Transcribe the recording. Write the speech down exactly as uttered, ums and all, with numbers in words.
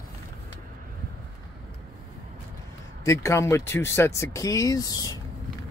Did come with two sets of keys.